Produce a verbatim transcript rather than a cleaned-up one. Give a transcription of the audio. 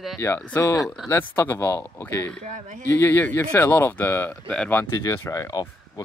Yeah, so let's talk about, okay, Dry my you, you, you, you've shared a lot of the, the advantages, right, of.